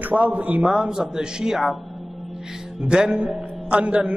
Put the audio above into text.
12 Imams of the Shia, then under